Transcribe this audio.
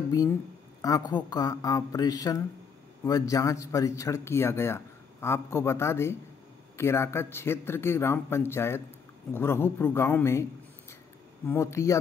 मोतियाबिंद आंखों का ऑपरेशन व जांच परीक्षण किया गया। आपको बता दें, केराकत क्षेत्र के ग्राम पंचायत घुरहूपुर गांव में मोतिया।